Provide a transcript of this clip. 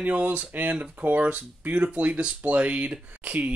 Manuals, and of course, beautifully displayed key.